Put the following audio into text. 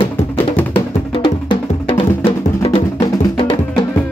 (no speech)